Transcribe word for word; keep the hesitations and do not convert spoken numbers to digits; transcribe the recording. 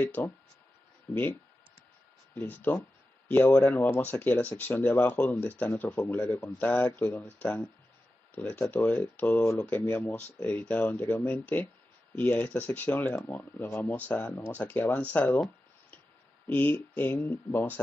Bien, listo. Y ahora nos vamos aquí a la sección de abajo donde está nuestro formulario de contacto y donde están, donde está todo, todo lo que habíamos editado anteriormente. Y a esta sección le vamos, lo vamos a, nos vamos aquí avanzado y en, vamos a